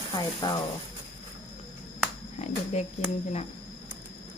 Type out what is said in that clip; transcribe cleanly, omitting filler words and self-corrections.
ไข่เต่า ให้เด็กๆกินพี่น้อง